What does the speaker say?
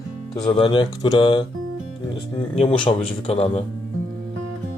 Te zadania, które nie muszą być wykonane.